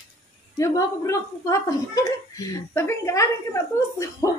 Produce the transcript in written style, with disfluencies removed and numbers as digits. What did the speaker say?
Ya bapak berlaku ke atas, tapi nggak ada yang kena tusuk.